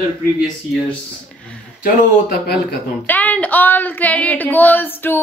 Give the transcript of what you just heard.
Previous years. चलो वो तो पहले का तो। And all credit goes to।